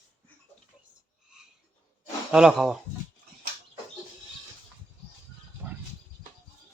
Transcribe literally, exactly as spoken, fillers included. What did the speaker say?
ચાલો ખાવા.